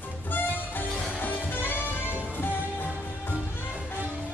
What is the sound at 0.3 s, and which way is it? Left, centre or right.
Music, left.